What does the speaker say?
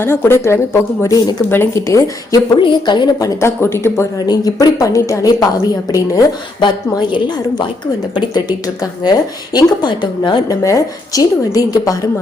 ஆனா கூட கிளம்பி போகும்போது எனக்கு விளங்கிட்டு என் பிள்ளைய கல்யாணம் பண்ணத்தான் கூட்டிட்டு போறான்னு இப்படி பண்ணிட்டாலே பாவி அப்படின்னு பத்மா எல்லாரும் வாய்க்கு வந்தபடி திட்டிட்டு இருக்காங்க. எங்க பார்த்தோம்னா நம்ம சீனு வந்து இங்க பாருமா,